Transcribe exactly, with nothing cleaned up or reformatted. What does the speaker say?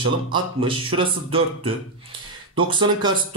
altmış. Şurası dörttü. doksanın karşısı